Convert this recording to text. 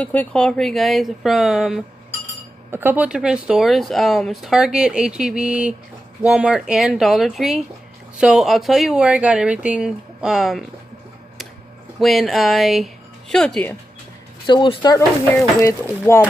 A quick haul for you guys from a couple of different stores. It's Target, HEB, Walmart, and Dollar Tree. So I'll tell you where I got everything when I show it to you. So we'll start over here with Walmart.